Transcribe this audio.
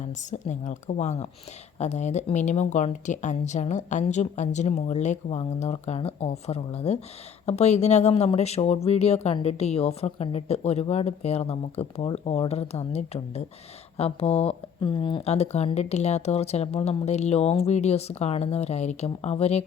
Plants നിങ്ങൾക്ക് വാങ്ങാം. അതായത് മിനിമം ക്വാണ്ടിറ്റി 5ആണ്. 5ഉം 5-ന് മുകളിലേക്ക് വാങ്ങുന്നവർക്കാണ് ഓഫർ ഉള്ളത്. അപ്പോൾ ഇതിനകം നമ്മുടെ ഷോർട്ട് വീഡിയോ കണ്ടിട്ട് ഈ ഓഫർ കണ്ടിട്ട് ഒരുപാട് പേർ നമുക്കിപ്പോൾ ഓർഡർ തന്നിട്ടുണ്ട്. അപ്പോൾ അത് കണ്ടിട്ടില്ലാത്തവർ ചിലപ്പോൾ നമ്മുടെ ലോങ് വീഡിയോസ് കാണുന്നവരായിരിക്കും. അവരെ.